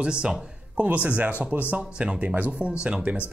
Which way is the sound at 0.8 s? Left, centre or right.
Right.